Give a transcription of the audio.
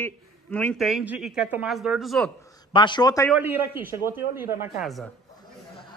Não entende e quer tomar as dores dos outros. Baixou outra Iolira aqui, chegou outra Iolira na casa.